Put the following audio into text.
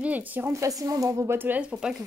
Et qui rentre facilement dans vos boîtes aux lettres pour pas que